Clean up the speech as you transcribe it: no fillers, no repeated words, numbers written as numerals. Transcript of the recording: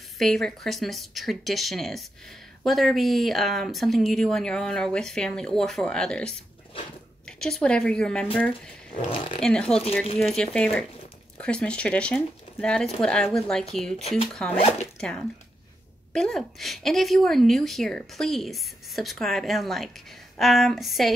Favorite Christmas tradition is, whether it be something you do on your own or with family or for others. Just whatever you remember and hold dear to you as your favorite Christmas tradition. That is what I would like you to comment down below. And if you are new here, please subscribe and like. Say